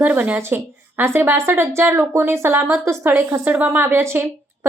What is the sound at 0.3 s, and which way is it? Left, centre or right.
A woman's voice, right.